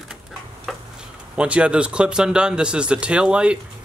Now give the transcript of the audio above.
Once you have those clips undone, this is the tail light.